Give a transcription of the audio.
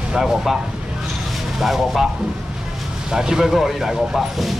来500，来500，来这尾阁予你来500。